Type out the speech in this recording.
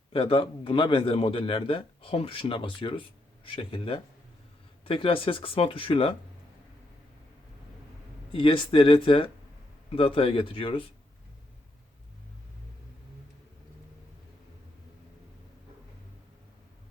Ya da buna benzer modellerde Home tuşuna basıyoruz. Şu şekilde. Tekrar ses kısma tuşuyla Yes Delete Data'ya getiriyoruz.